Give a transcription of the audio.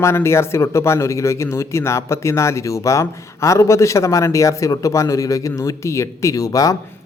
DRC ഒട്ടുപാലിന് ഒരു കിലോയ്ക്ക് 144 രൂപ. 60% DRC ഒട്ടുപാലിന് ഒരു കിലോയ്ക്ക് 108 രൂപ.